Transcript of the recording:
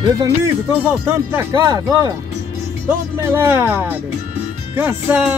Meus amigos, estão voltando para casa, olha. Todo melado, cansado.